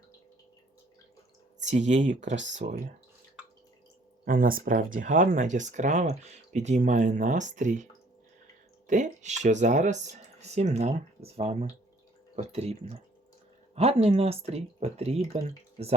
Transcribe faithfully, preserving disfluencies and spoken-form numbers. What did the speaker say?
Цією красою. Вона справді гарна, яскрава, підіймає настрій. Те, що зараз всім нам з вами потрібно. Гарний настрій потрібен.